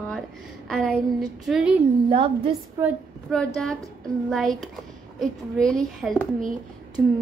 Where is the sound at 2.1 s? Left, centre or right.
Right.